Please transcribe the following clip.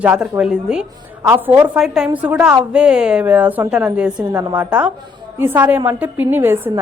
జాతరకు వెళ్ళింది. ఆ 4-5 టైమ్స్ కూడా అవే సొంటనం చేసింది అనమాట. ఈసారి ఏమంటే పిన్ని వేసింది.